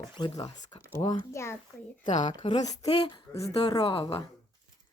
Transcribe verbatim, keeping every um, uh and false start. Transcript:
Будь ласка. О, Дякую. Так, рости здорова.